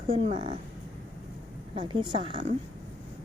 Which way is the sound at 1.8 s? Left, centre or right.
Right.